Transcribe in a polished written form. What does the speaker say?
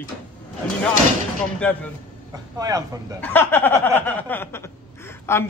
And you're not actually from Devon. I am from Devon. And